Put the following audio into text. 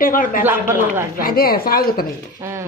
అదే సాగుతున్నాయి.